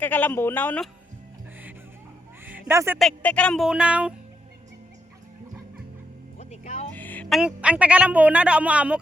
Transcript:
Kalambunaw, no? Daw si Tektek Kalambunaw. Ang taga-Lambunao daw amo-amo.